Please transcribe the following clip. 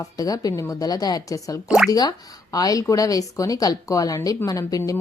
సాఫ్ట్గా పిండి ముద్దలా తయారు చేసుకోవాలి. కొద్దిగా ఆయిల్ కూడా వేసుకొని కలుపుకోవాలండి. మనం పిండి.